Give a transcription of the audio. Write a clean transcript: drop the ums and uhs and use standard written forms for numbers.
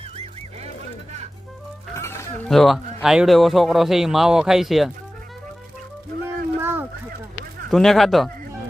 જો આયુડો એવો છોકરો છે, એ માવો ખાય છે. માવો ખાતો. તું ને ખાતો?